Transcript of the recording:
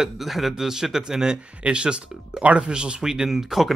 The shit that's in it, it's just artificial sweetened coconut.